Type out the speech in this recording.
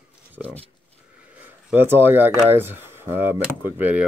So that's all I got, guys. Quick video.